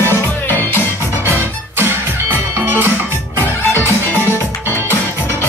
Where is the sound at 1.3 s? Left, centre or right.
Right.